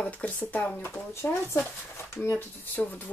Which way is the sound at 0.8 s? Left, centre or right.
Left.